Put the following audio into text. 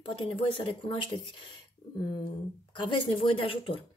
Poate e nevoie să recunoașteți că aveți nevoie de ajutor.